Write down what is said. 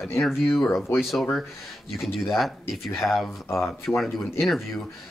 An interview or a voiceover, you can do that. If you want to do an interview,